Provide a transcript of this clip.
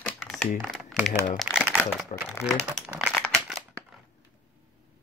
See, we have slight sparkle here.